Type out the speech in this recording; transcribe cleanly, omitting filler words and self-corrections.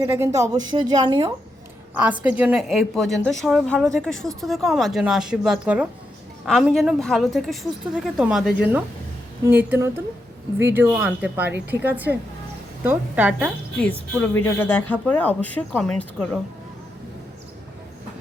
সেটা কিন্তু অবশ্যই জানিও। আজকের জন্য এই পর্যন্ত। সবাই ভালো থেকে, সুস্থ থেকো, আমার জন্য আশীর্বাদ করো, আমি যেন ভালো থেকে সুস্থ থেকে তোমাদের জন্য নিত্য নতুন ভিডিও আনতে পারি, ঠিক আছে? তো টাটা। প্লিজ পুরো ভিডিওটা দেখার পরে অবশ্যই কমেন্টস করো।